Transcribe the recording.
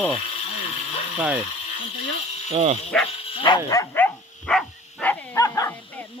ไป ไป ไปแต่ 8 โ